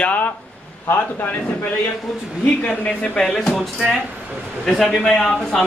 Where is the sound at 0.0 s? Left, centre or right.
Left.